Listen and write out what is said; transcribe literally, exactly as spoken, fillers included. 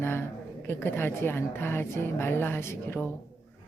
깨끗하지 않다 하지 말라 하시기로.